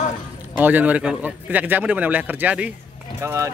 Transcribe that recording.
Oh, Januari. Kerjamu di mana? Boleh kerja di?